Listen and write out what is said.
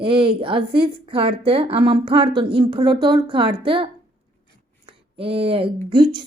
Aziz kartı, aman pardon, İmparator kartı güç.